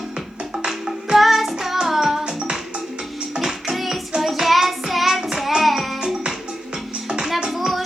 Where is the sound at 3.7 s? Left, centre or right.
Centre.